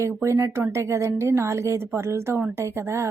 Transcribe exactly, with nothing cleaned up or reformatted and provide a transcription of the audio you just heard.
ఎగిపోయినట్టు ఉంటాయి కదండి, నాలుగైదు పొరలతో ఉంటాయి కదా.